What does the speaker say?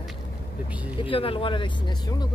Et puis on a le droit à la vaccination, donc.